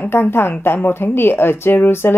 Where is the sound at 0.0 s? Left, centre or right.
Left.